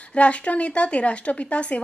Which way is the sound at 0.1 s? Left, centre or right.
Left.